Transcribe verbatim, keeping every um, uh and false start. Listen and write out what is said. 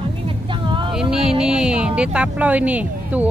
Ini ini di Taplau ini. Tuh.